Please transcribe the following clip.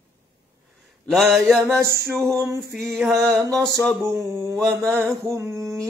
لا يمسهم فيها نصب وما هم.